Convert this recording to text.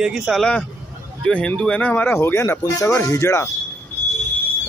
है कि साला जो हिंदू है ना हमारा हो गया नपुंसक और हिजड़ा।